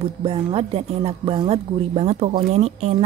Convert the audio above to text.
Lembut banget dan enak banget, gurih banget, pokoknya ini enak.